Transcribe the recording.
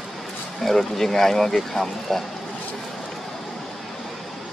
រត់ជាងាយមកគេខំតា។